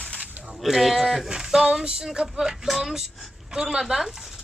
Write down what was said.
Evet. Dolmuşun kapı dolmuş durmadan.